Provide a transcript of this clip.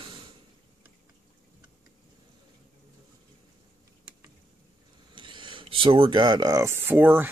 So we've got four